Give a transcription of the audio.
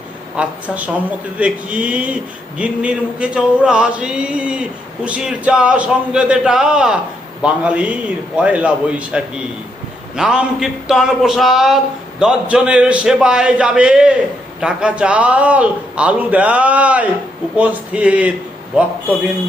আচ্ছা সম্মতি দেখি গিন্নির মুখে চওড়া হাসি, খুশির চা সঙ্গে দেটা বাঙালির পয়লা বৈশাখী। নাম কীর্তন প্রসাদ দশজনের সেবায় যাবে, টাকা চাল আলু দেয় উপস্থিত ভক্তবৃন্দ।